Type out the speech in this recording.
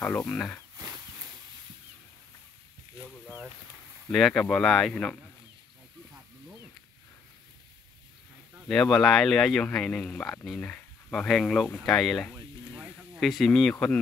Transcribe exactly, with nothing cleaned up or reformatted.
ข้าวหลมนะ เหลือกับบ่หลายพี่น้อง เหลือบ่หลายเหลืออยู่ให้หนึ่งบาทนี้นะบ่แพงโล่งใจเลย คือสิมีคน